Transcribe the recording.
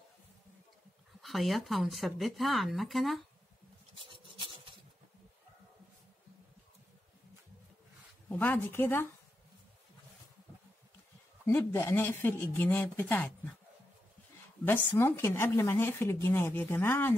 نخيطها ونثبتها على المكنة. وبعد كده نبدأ نقفل الجناب بتاعتنا. بس ممكن قبل ما نقفل الجناب يا جماعة.